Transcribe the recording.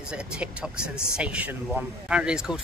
Is it a TikTok sensation one? Apparently it's called